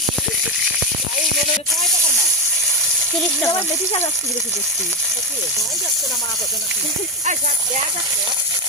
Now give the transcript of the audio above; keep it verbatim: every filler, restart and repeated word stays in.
তিরিশ টাকা। মেথি শাক আসছে বেশি করছি। যাচ্ছে না মা কথা নাকি।